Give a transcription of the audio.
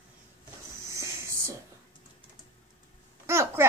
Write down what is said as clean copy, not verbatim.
So, oh crap.